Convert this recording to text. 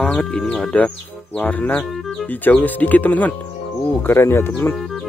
Ini ada warna hijaunya sedikit teman-teman. Keren ya teman-teman.